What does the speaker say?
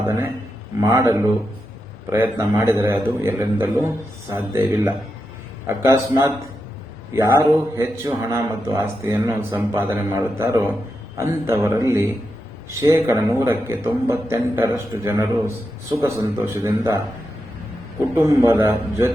ಮಾಡಲು ಪ್ರಯತ್ನ ಮಾಡಿದರೆ ಅದು ಎಲ್ಲರಿಂದಲೂ ಸಾಧ್ಯವಿಲ್ಲ. ಅಕಸ್ಮಾತ್ ಯಾರು ಹೆಚ್ಚು ಹಣ ಮತ್ತು ಆಸ್ತಿಯನ್ನು ಸಂಪಾದನೆ ಮಾಡುತ್ತಾರೋ ಅಂಥವರಲ್ಲಿ 100ಕ್ಕೆ 98ರಷ್ಟು ಜನರು ಸುಖ ಸಂತೋಷದಿಂದ ಕುಟುಂಬದ ಜೊತೆ.